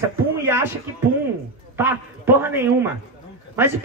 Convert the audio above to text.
Pum e acha que pum, tá? Porra nenhuma. Mas o